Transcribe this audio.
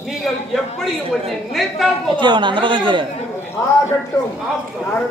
நீங்கள் எப்படி நினைத்தால் போதும். அந்த பக்கம் சரி. ஆகட்டும்.